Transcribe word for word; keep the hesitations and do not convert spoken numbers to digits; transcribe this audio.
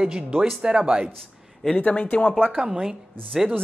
D de dois terabytes. Ele também tem uma placa-mãe Z duzentos.